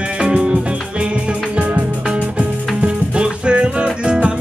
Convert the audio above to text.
Ruim. Você nada está.